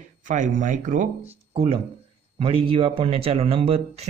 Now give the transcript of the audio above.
5 micro coulomb મળી ગયું આપણને. ચાલો, નંબર.